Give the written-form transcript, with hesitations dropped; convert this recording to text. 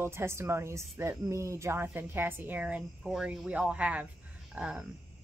Testimonies that me, Jonathan, Cassie, Aaron, Corey, we all have.